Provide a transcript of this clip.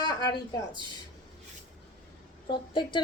আরি কাজ প্রত্যেকটা।